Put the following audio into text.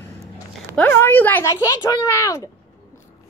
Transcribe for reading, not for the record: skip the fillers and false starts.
Where are you guys? I can't turn around.